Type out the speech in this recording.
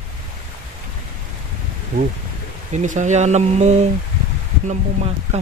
Ini saya nemu makam.